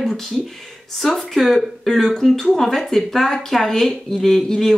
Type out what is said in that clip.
Kabuki. Sauf que le contour en fait c'est pas carré, il est